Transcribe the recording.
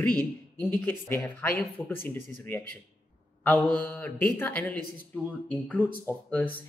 Green indicates they have higher photosynthesis reaction. Our data analysis tool includes of us